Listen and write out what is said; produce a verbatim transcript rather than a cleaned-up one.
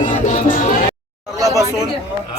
पासून.